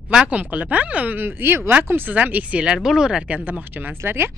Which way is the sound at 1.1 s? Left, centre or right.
Right.